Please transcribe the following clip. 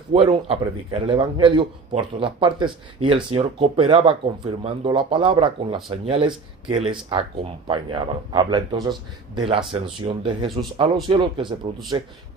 Fueron a predicar el evangelio por todas partes y el Señor cooperaba confirmando la palabra con las señales que les acompañaban. Habla entonces de la ascensión de Jesús a los cielos que se produce